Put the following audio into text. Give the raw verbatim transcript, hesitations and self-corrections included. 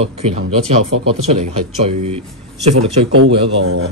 權衡咗之後，發覺得出嚟係最說服力最高嘅一個。